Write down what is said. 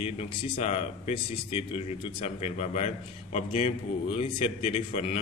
Donk si sa pèsiste toujou, tout sa m fè l pa bay, w ap gen pou reset telefòn nan.